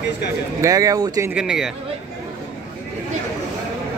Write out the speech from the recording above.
गया गया वो चेंज करने गया।